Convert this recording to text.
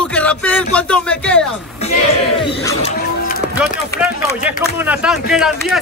Que rapeen, ¿cuántos me quedan? Yo te ofrendo y es como Natán, quedan 10.